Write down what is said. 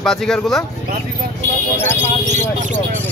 বাজিগারগুলো?